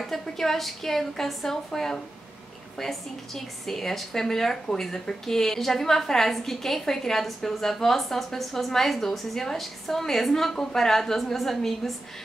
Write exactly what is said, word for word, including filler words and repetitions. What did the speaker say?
Porque eu acho que a educação foi a... foi assim que tinha que ser. Eu acho que foi a melhor coisa, porque já vi uma frase que quem foi criado pelos avós são as pessoas mais doces, e eu acho que são mesmo, comparado aos meus amigos.